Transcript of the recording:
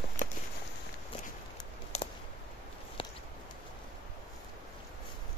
(no speech)